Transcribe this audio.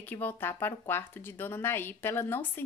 Que voltar para o quarto de Dona Nair, para ela não sentir.